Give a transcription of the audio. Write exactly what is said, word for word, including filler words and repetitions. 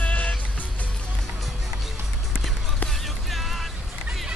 Chi porta gli occhiali?